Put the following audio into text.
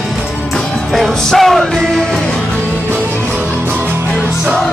Eu sou livre. Eu sou.